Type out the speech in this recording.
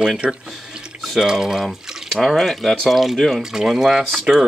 Winter. So, all right, that's all I'm doing. One last stir.